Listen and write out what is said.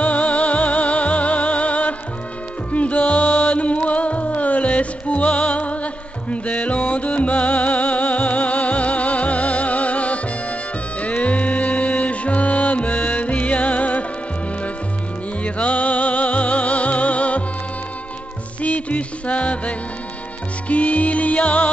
Donne-moi l'espoir des lendemains et jamais rien ne finira. Si tu savais ce qu'il y a.